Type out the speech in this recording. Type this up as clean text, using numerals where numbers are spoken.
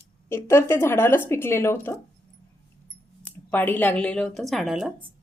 एकतर ते झाडालाच पिकलेलं होतं, पाडी लागलेलं होतं झाडालाच.